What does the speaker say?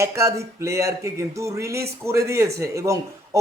একাধিক প্লেয়ারকে কিন্তু রিলিজ করে দিয়েছে এবং